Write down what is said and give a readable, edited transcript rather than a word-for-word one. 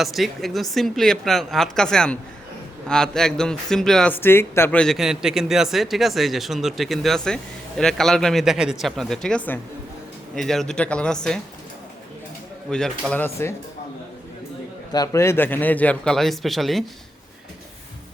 Elastic, একদম simply আপনার হাত কাছে আন, হাত একদম সিম্পলি ইলাস্টিক। তারপরে যেখানে টেকেন দেওয়া আছে, ঠিক আছে, এই যে সুন্দর টেকেন দেওয়া আছে। এটা কালারগুলো আমি দেখাই দিচ্ছি আপনাদের, ঠিক আছে। এই যে আর দুইটা কালার আছে, ওই যার কালার আছে। তারপরে দেখেন এই যে আর কালার স্পেশালি।